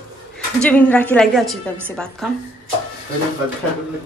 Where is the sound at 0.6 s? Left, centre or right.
Centre.